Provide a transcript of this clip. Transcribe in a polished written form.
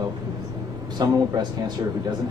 Someone with breast cancer who doesn't